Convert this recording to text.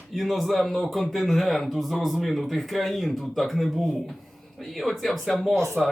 Іноземного контингенту з розвинутих країн тут так не було. І оця вся маса.